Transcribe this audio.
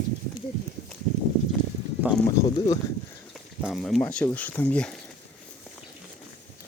Там ми ходили, там ми бачили, що там є.